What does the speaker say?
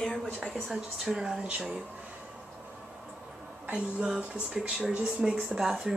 There, which I guess I'll just turn around and show you. I love this picture. It just makes the bathroom.